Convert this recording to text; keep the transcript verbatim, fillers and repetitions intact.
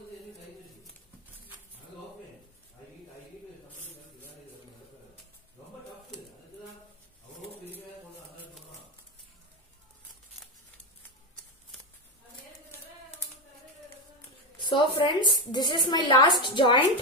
So friends, this is my last joint.